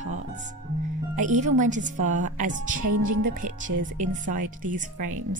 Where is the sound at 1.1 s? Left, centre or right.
Right.